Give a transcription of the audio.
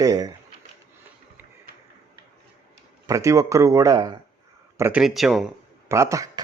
ప్రతి ఒక్కరూ కూడా ప్రతినిత్యం ప్రాతః.